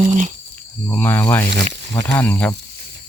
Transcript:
นี่ บ่มาไวครับ บ่ทันครับ